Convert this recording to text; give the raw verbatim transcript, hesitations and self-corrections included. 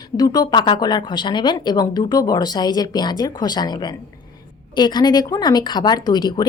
দুটো পাকা কলার খোসা নেবেন এবং দুটো বড় সাইজের পেঁয়াজের খোসা নেবেন। এখানে দেখুন, আমি খাবার তৈরি করে।